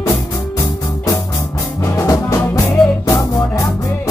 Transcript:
Well, now, may someone help me.